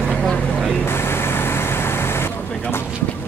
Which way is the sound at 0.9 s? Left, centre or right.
Left.